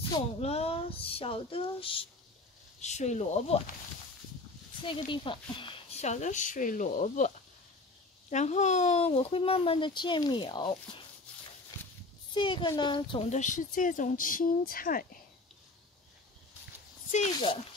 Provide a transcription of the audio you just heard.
种了小的水萝卜，这个地方小的水萝卜，然后我会慢慢的见苗。这个呢，种的是这种青菜，这个。